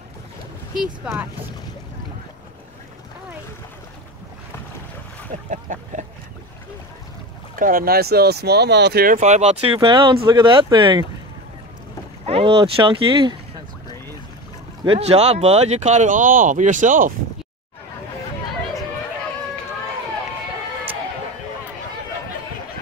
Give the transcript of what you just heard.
P spot. Got a nice little smallmouth here, probably about 2 pounds. Look at that thing. A little chunky. That's crazy. Good job, bud. You caught it all by yourself.